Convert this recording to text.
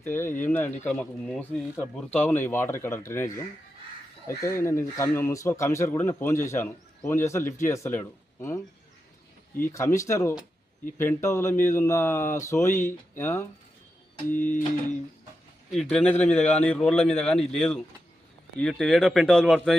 అయితే ఏంటంటే ఇక్కడ మాకు మోసి ఇక్కడ బురుతా ఉన్నాయి వాటర్ ఇక్కడ డ్రైనేజ్. అయితే నేను మున్సిపల్ కమిషనర్ కూడా నేను ఫోన్ చేశాను. ఫోన్ చేస్తే లిఫ్ట్ చేస్తలేడు. ఈ కమిషనరు ఈ పెంట్ హౌస్ల మీద ఉన్న సోయి ఈ డ్రైనేజ్ల మీద కానీ రోడ్ల మీద కానీ లేదు. ఈ ఏడో పెంట్ హౌస్లు పడుతున్నాయి.